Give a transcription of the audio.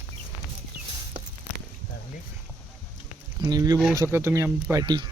आणि व्ह्यू बघू शकता तुम्ही आमची पार्टी.